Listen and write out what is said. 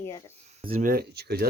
Gezdirmeye çıkacağız.